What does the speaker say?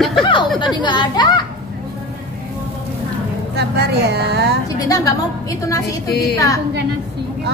Tahu tadi nggak ada. Sabar ya. Si Dita nggak mau itu nasi itu Dita. Nasi.